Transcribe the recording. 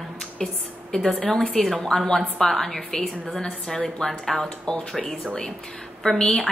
It only stays on one spot on your face and doesn't necessarily blend out ultra easily. For me,